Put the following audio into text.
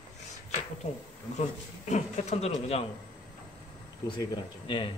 저 보통 그런 패턴들은 그냥 도색을 하죠. 예.